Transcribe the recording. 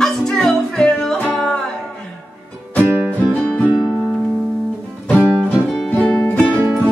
I still feel high.